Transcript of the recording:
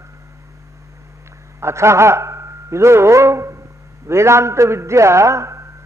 ಅಥಃ ಇದು ವೇದಾಂತ ವಿದ್ಯಾ.